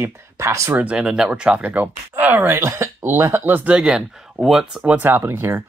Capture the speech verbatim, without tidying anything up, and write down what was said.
Passwords and the network traffic, I go, all right, let, let, let's dig in. What's, what's happening here?